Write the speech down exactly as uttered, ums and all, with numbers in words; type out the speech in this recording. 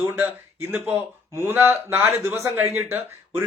അതുകൊണ്ട് ഇന്നിപ്പോ മൂന്ന് നാല് ദിവസം കഴിഞ്ഞിട്ട് ഒരു.